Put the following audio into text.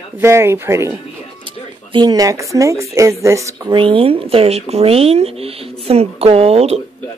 Very pretty. The next mix is this green. There's green, some gold.